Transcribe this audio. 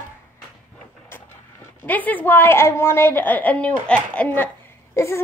This is why I wanted a new, this is